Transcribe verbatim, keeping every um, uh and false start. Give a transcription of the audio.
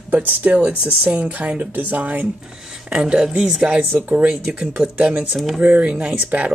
But still, it's the same kind of design. And uh, these guys look great. You can put them in some very nice battle.